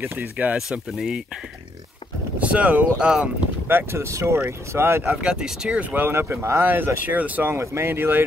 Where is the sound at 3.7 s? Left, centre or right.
Right.